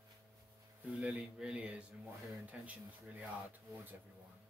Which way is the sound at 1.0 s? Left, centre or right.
Centre.